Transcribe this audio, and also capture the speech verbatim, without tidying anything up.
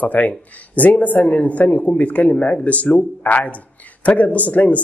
عين. زي مثلا الإنسان يكون بيتكلم معاك بأسلوب عادي، فجأة تبص تلاقي ان.